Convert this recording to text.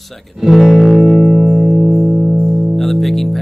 Second. Now the picking